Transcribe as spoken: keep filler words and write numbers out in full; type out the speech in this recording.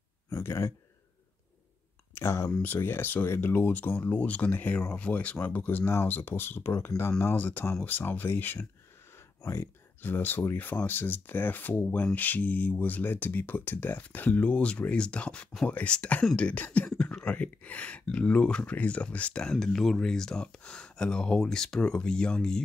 Okay. Um. So yeah. So the Lord's going, Lord's gonna hear our voice, right? Because now as apostles are broken down, now's the time of salvation, right? Verse forty-five says, therefore, when she was led to be put to death, the Lord's raised up what a standard, right? The Lord raised up a standard. The Lord raised up the Holy Spirit of a young youth.